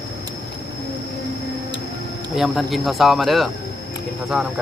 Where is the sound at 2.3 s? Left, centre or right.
Centre.